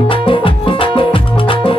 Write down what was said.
(no speech)